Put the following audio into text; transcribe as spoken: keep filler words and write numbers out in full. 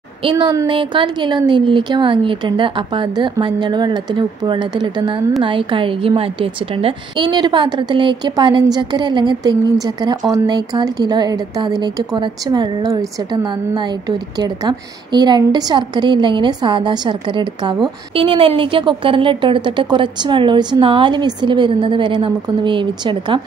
ഇന്ന് ഒന്നേകാൽ കിലോ നെല്ലിക്ക വാങ്ങിയിട്ടുണ്ട്. അപ്പോൾ അത് മഞ്ഞൾ വെള്ളത്തിൽ ഉപ്പ് വെള്ളത്തിലിട്ട് നന്നായി കഴുകി മാറ്റി വെച്ചിട്ടുണ്ട്. ഇനി ഒരു പാത്രത്തിലേക്ക് പനഞ്ചക്കര അല്ലെങ്കിൽ തെങ്ങിൻ ചക്കര ഒന്നേകാൽ കിലോ എടുത്ത് അതിലേക്ക് കുറച്ച് വെള്ളം ഒഴിച്ചിട്ട് നന്നായിട്ട് ഉരുക്കിയെടുക്കാം. ഈ രണ്ട് ശർക്കര ഇല്ലെങ്കിൽ സാധാ ശർക്കര എടുക്കാവൂ. ഇനി നെല്ലിക്ക കുക്കറിൽ ഇട്ടെടുത്തിട്ട് കുറച്ച് വെള്ളമൊഴിച്ച് നാല് വിസിൽ വരുന്നത് വരെ നമുക്കൊന്ന് വേവിച്ചെടുക്കാം.